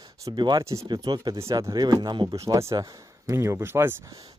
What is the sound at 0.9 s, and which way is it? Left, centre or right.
Speech, right.